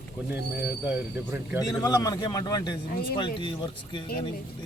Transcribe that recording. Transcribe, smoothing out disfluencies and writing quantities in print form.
కొన్ని డిఫరెంట్. దీనివల్ల మనకేం అడ్వాంటేజ్ మున్సిపాలిటీ వర్క్స్కి కానీ?